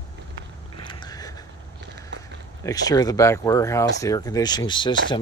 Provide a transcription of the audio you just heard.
Exterior of the back warehouse, the air conditioning system.